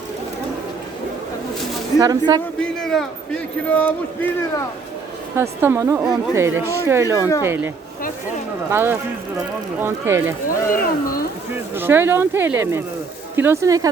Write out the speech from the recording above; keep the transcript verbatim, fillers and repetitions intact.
Sarımsak. Bir kilo bir lira, bir kilo havuç bir lira. Kastamonu on T L. Şöyle on T L. Bağı on T L. Şöyle on T L mi? Kilosu ne kadar?